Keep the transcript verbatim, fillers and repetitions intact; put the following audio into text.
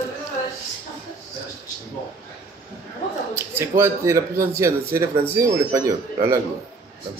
C'est quoi la plus ancienne? C'est le français ou l'espagnol? La langue. La